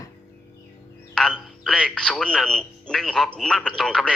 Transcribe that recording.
อันเลข 0 นั่น 16 มันไปตรงกับเล